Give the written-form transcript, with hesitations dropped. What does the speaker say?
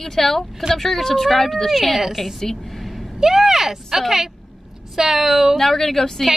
You tell? Because I'm sure you're subscribed to this channel, Casey. Yes. So, okay. So now we're gonna go see.